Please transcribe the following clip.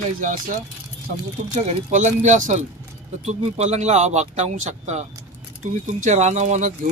नाही असं समजा तुमच्या घरी पलंग बी असेल तर तुम्ही पलंगला हा भाग टांगू शकता. तुम्ही तुमच्या रानावनात घेऊन.